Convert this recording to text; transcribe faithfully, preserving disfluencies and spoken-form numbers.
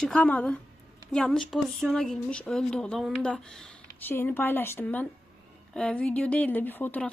Çıkamadı. Yanlış pozisyona girmiş. Öldü o da. Onun da şeyini paylaştım ben. Ee, video değil de bir fotoğraf.